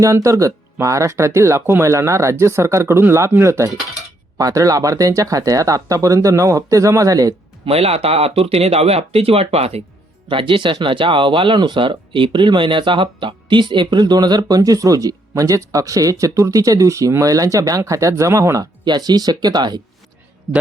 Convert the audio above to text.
अंतर्गत महाराष्ट्रातील लाखो महिलांना राज्य सरकारकडून लाभ मिळत आहे. पात्र लाभार्थ्यांच्या खात्यात आतापर्यंत 9 हप्ते जमा झाले आहेत. महिला आता आतुरतेने 10व्या हप्त्याची वाट पाहत आहेत. राज्य शासनाच्या अहवालानुसार एप्रिल महिन्याचा हप्ता 30 एप्रिल 2025 रोजी म्हणजेच अक्षय चतुर्थीच्या दिवशी महिलांच्या बँक खात्यात जमा होणार याची शक्यता आहे.